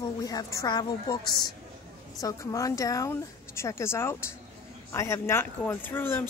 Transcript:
We have travel books, so come on down, check us out. I have not gone through them,